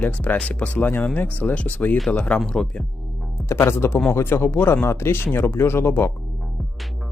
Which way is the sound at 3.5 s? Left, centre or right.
Left.